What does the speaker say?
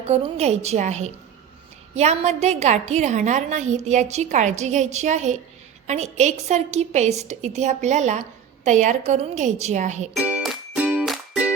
करून घ्यायची आहे. यामध्ये गाठी राहणार नाहीत याची काळजी घ्यायची आहे आणि एकसारखी पेस्ट इथे आपल्याला तयार करून घ्यायची आहे.